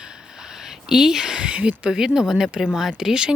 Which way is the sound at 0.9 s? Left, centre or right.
Centre.